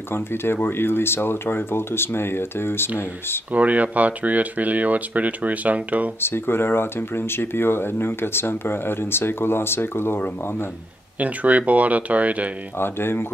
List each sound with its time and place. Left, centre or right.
0.1 s speech: left
3.5 s speech: right
6.2 s speech: left
11.1 s speech: right
12.7 s speech: left